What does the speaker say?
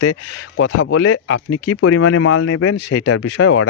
কথা বলে আপনি কি পরিমাণে মাল নেবেন সেইটার বিষয়ে অর্ডার।